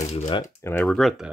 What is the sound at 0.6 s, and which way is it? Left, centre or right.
Speech, left.